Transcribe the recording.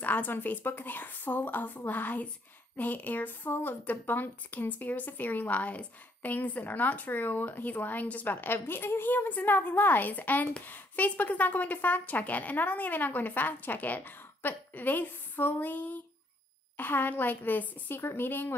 Ads on Facebook, they are full of lies. They are full of debunked conspiracy theory lies, things that are not true. He's lying just about every, he opens his mouth, he lies. And Facebook is not going to fact check it. And not only are they not going to fact check it, but they fully had like this secret meeting.